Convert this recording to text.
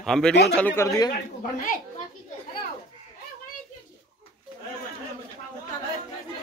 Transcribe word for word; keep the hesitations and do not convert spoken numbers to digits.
हम वीडियो चालू कर दिए।